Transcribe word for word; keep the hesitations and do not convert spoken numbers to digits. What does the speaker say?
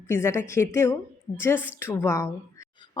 পিৎজাটা খেতেও just wow.